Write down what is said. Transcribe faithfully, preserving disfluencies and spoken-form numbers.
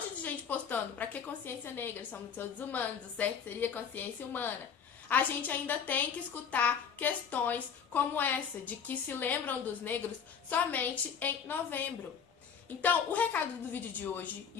De gente postando, pra que consciência negra? Somos todos humanos, o certo seria consciência humana. A gente ainda tem que escutar questões como essa, de que se lembram dos negros somente em novembro. Então, o recado do vídeo de hoje,